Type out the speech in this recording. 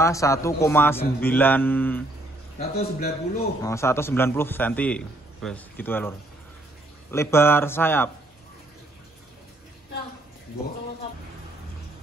1,9 190. Oh, 190 cm. Wes gitu ya, Lur. Lebar sayap.